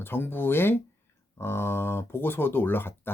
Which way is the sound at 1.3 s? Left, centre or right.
Left.